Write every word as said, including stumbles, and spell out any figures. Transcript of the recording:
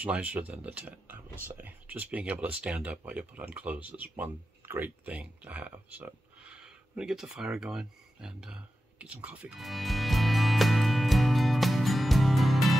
Nicer than the tent, I will say. Just being able to stand up while you put on clothes is one great thing to have. So I'm gonna get the fire going and uh, get some coffee going.